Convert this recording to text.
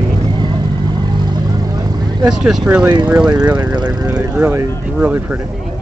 It's just really, really, really, really, really, really, really pretty.